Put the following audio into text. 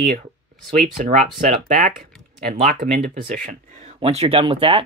Sweeps and ROPP setup back and lock them into position. Once you're done with that,